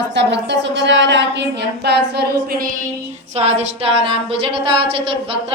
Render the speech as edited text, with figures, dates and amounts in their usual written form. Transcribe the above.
భక్త సుఖదారాకిన్యంబ స్వరూపిణి స్వాదిష్టానాంబుజగతా చతుర్వక్త్ర.